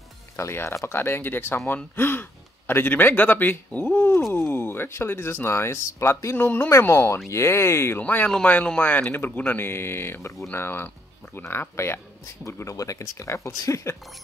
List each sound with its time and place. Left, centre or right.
0.4 s speech: left
6.9 s speech: left
8.0 s speech: left